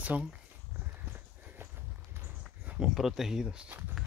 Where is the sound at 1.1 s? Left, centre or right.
Right.